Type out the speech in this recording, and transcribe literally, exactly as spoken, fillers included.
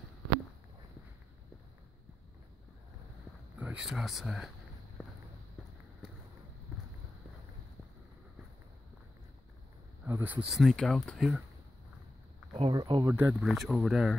Gleichstrasse. Elvis would sneak out here or over that bridge over there.